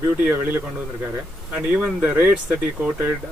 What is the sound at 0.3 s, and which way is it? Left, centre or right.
Speech, right.